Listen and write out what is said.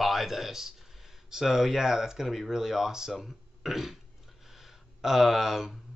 Buy this. So yeah, that's gonna be really awesome.